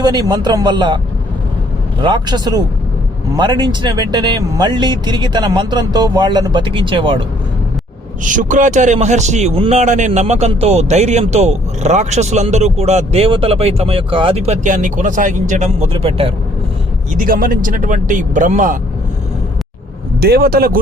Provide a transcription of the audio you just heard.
మంత్రం వల్ల రాక్షసులు మరణించిన వెంటనే మళ్లీ తిరిగి తన మంత్రంతో వాళ్లను బతికించేవాడు. శుక్రాచార్య మహర్షి ఉన్నాడనే నమ్మకంతో, ధైర్యంతో రాక్షసులందరూ కూడా దేవతలపై తమ యొక్క ఆధిపత్యాన్ని కొనసాగించడం మొదలుపెట్టారు. ఇది గమనించినటువంటి బ్రహ్మ దేవతల